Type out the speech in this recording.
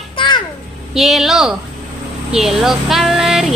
Yellow. Yellow color.